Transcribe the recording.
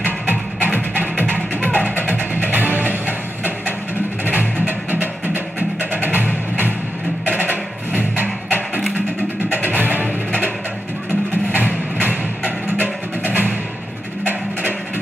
(no speech)